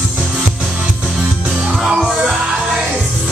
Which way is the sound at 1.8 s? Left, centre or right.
Centre.